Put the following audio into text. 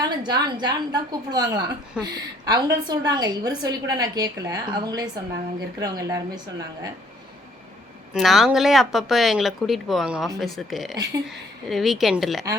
John John தான் கூப்பிடுவாங்களாம். அவங்க சொல்கிறாங்க, இவர் சொல்லி கூட நான் கேட்கல, அவங்களே சொன்னாங்க. அங்கே இருக்கிறவங்க எல்லாருமே சொன்னாங்க. நாங்களே அப்பப்போ எங்களை கூட்டிகிட்டு போவாங்க ஆஃபீஸுக்கு வீக்கெண்டில்.